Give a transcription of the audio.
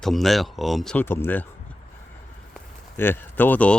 덥네요. 엄청 덥네요. 예, 더워도.